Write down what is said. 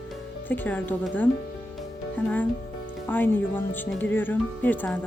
Tekrar doladım. Hemen aynı yuvanın içine giriyorum. Bir tane daha.